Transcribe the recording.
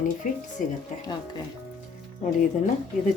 Benefit ಸಿಗುತ್ತೆ. ನೋಡಿ, ಇದನ್ನು ಇದು.